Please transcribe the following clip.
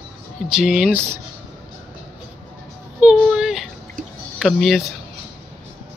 Jeans. Uy. Kamis.